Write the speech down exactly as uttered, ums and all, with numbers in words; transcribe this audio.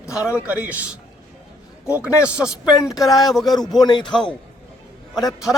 ધારણ કરીશ. કોકને સસ્પેન્ડ કરાયા વગર ઊભો નહીં થાઉં અને થરા.